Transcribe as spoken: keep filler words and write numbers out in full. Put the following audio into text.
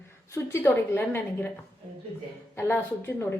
சுவிட்சு துடைக்கலன்னு நினைக்கிறேன். எல்லா சுவிட்சும் துடைக்க.